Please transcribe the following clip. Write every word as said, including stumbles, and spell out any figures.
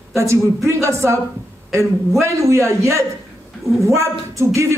That He will bring us up, and when we are yet ripe to give Him.